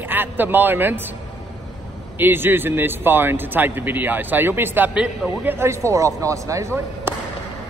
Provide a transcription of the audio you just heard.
At the moment is using this phone to take the video. So you'll miss that bit, but we'll get these four off nice and easily.